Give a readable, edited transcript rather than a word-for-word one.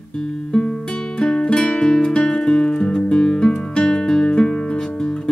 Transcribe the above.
(no speech)